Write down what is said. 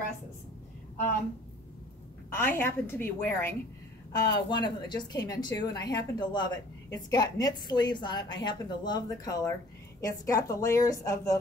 Dresses. I happen to be wearing one of them that just came into, and I happen to love it. It's got knit sleeves on it. I happen to love the color. It's got the layers of the